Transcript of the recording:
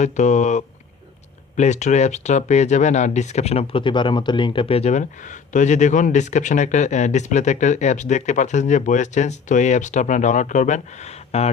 তো প্লে স্টোরে অ্যাপসটা পেয়ে যাবেন আর ডিসক্রিপশনে প্রতিবারের মতো লিঙ্কটা পেয়ে যাবেন। তো এই যে দেখুন, ডিসক্রিপশনে একটা ডিসপ্লেতে একটা অ্যাপস দেখতে পাচ্ছেন যে ভয়েস চেঞ্জ। তো এই অ্যাপসটা আপনারা ডাউনলোড করবেন। আর